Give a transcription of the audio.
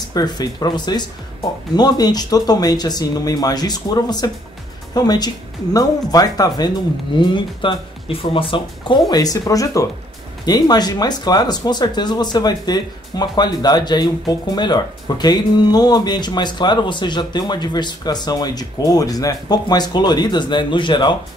Perfeito para vocês. Ó, num ambiente totalmente assim, numa imagem escura, você realmente não vai estar vendo muita informação com esse projetor. E em imagens mais claras, com certeza você vai ter uma qualidade aí um pouco melhor, porque aí no ambiente mais claro você já tem uma diversificação aí de cores, né? Um pouco mais coloridas, né? No geral.